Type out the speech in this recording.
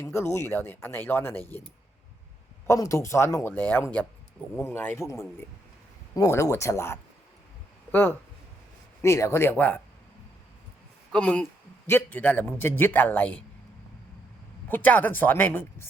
มึงก็รู้อยู่แล้วเนี่ยอันไหนร้อนอันไหนเย็น เพราะมึงถูกสอนมาหมดแล้วมึงอย่าหลงงมงายพวกมึงเนี่ย โง่แล้วอวดฉลาด เออ นี่แหละเขาเรียกว่า ก็มึงยึดอยู่นั่นแหละมึงจะยึดอะไร พุทธเจ้าท่านสอนไม่ให้มึง